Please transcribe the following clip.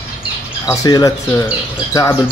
حصيلة تعب.